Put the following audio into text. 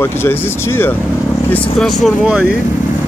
Que já existia, que se transformou aí.